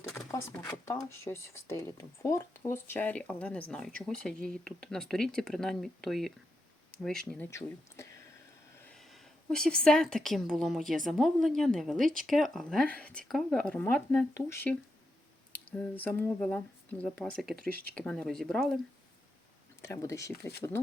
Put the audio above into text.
Така смакота, щось в стилі Tom Ford Lost Cherry, але не знаю, чогось я її тут на сторінці, принаймні, тої вишні не чую. Ось і все. Таким було моє замовлення, невеличке, але цікаве, ароматне, туші замовила. Запасики трішечки мене розібрали. Треба буде ще 5 в одному.